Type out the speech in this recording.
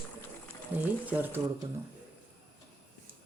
നെയ്യ് ചേർത്ത് കൊടുക്കുന്നു.